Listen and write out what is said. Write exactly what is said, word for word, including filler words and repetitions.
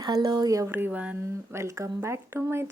Hello everyone, welcome back to my.